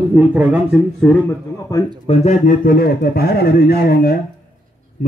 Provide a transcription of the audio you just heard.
Ngul program sim suru matung panchayat nyi tolo oke bahar ala ri nya wanga.